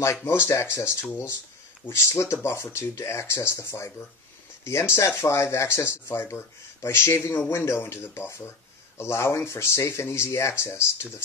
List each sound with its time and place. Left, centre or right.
0.0 s speech: left